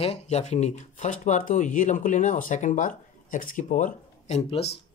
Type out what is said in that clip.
है या फिर नहीं। फर्स्ट बार तो ये हमको लेना है और सेकंड बार x की power n plus।